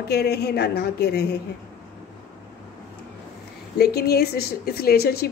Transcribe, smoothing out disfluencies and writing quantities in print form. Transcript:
कह रहे हैं ना ना कह रहे हैं। लेकिन ये इस रिलेशनशिप।